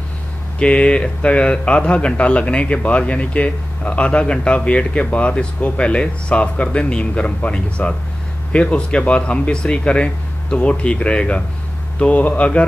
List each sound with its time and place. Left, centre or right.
0.6 s speech: centre